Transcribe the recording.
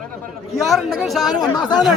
കിയാറുണ്ടെങ്കിൽ ഷാനു ഒന്നാം സ്ഥാനം.